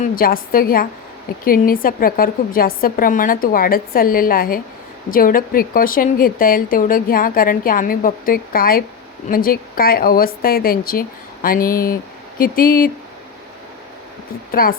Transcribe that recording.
जास्त घ्या. किडनीचा प्रकार खूप जास्त प्रमाणात वाढत चाललेला आहे. जेवढं प्रिकॉशन घेता येईल तेवढं घ्या, कारण की आम्ही बघतोय काय म्हणजे काय अवस्था आहे त्यांची आणि किती त्रास.